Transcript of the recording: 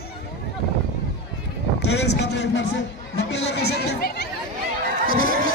Parents ಮಾತ್ರ ಇದು ಮಾಡಿಸಿ, ಮಕ್ಕಳೆಲ್ಲ ಕಳ್ಸಕ್ಕೆ.